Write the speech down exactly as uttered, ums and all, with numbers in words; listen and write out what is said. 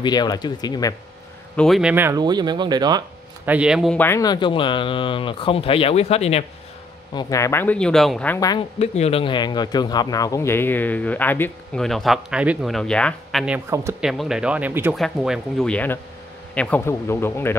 Video lại trước khi chuyển giùm em. Lưu ý em ha, lưu ý giùm em vấn đề đó. Tại vì em buôn bán nói chung là không thể giải quyết hết anh em. Một ngày bán biết nhiêu đơn, một tháng bán biết nhiêu đơn hàng, rồi trường hợp nào cũng vậy, rồi ai biết người nào thật, ai biết người nào giả. Anh em không thích em vấn đề đó, anh em đi chỗ khác mua em cũng vui vẻ nữa. Em không thể phục vụ được vấn đề đó.